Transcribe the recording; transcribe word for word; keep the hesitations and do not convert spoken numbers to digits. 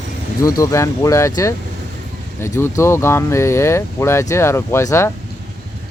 জুতো প্যান্ট পরে আছে, জুতো গাম এ পড়ে আছে আর পয়সা।